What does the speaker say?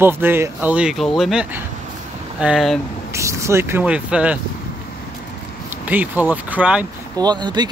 Above the illegal limit, sleeping with people of crime. But one of the